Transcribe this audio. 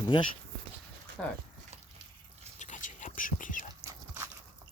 Filmujesz? Tak. Czekajcie, ja przybliżę.